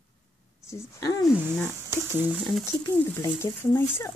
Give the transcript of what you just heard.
Says, I'm not picking. I'm keeping the blanket for myself.